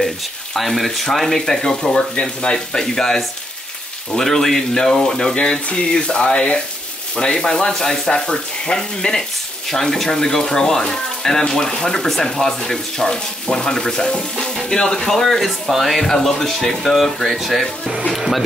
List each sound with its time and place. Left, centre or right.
0.6 s speech: centre
1.4 s speech: centre
5.3 s frying: left
7.2 s speech: centre